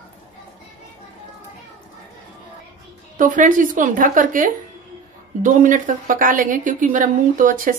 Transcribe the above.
तो फ्रेंड्स, इसको हम ढक करके 2 मिनट तक पका लेंगे, क्योंकि मेरा मूंग तो अच्छे